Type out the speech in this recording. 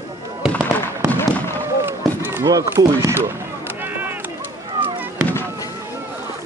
Ну а кто еще?